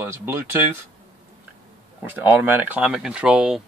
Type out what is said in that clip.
As Bluetooth, of course, the automatic climate control.